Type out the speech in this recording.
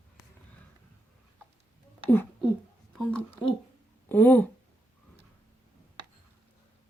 오, 오, 방금, 오, 오.